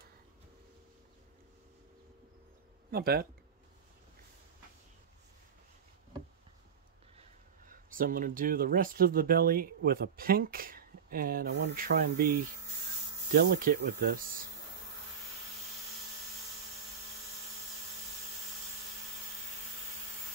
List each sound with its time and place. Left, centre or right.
2.9 s speech: right
7.6 s speech: right